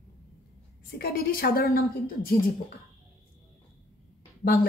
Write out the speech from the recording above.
সিকাডিডির সাধারণ নাম কিন্তু ঝিঝি পোকা। বাংলা।